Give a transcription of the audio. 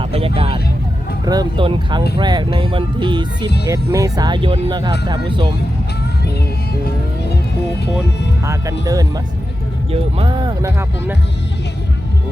บรรยากาศ เริ่มต้นครั้งแรกในวันที่ 11 เมษายนนะครับท่านผู้ชม โอ้โห ผู้คนพากันเดินมา เยอะมากนะครับผมนะ